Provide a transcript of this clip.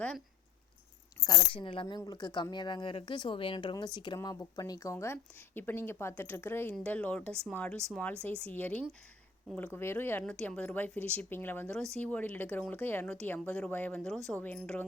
Collection எல்லாமே உங்களுக்கு கம்மியாக தாங்க இருக்குது. ஸோ வேணுன்றவங்க சீக்கிரமாக புக் பண்ணிக்கோங்க. இப்போ நீங்கள் பார்த்துட்ருக்கிற இந்த lotus model small size earring உங்களுக்கு வெறும் 250 ரூபாய் ஃப்ரீ ஷிப்பிங்கில் வந்துடும். சிஓடியில் எடுக்கிறவங்களுக்கு 280 ரூபாய் வந்துடும். ஸோ வேணுன்றவங்க.